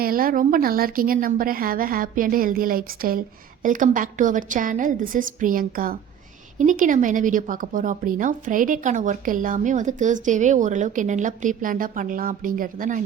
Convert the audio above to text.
எல்லாம் ரொம்ப நல்லா இருக்கீங்கன்னு நம்புகிறேன். Have a happy and healthy lifestyle. Welcome back to our channel. This is Priyanka. இன்றைக்கி நம்ம என்ன வீடியோ பார்க்க போகிறோம் அப்படின்னா, ஃப்ரைடேக்கான ஒர்க் எல்லாமே வந்து தேர்ஸ்டேவே ஓரளவுக்கு என்னென்னலாம் ப்ரீ பிளான்டாக பண்ணலாம் அப்படிங்கிறத நான்.